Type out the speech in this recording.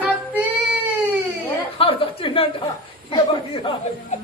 సత్తి. ఆడు చచ్చిండంట. ఇక బాకీ రాదు.